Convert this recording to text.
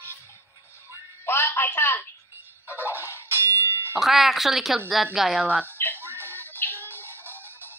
What? I can't. Okay, I actually killed that guy a lot.